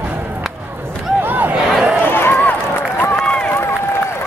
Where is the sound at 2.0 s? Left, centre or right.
Left.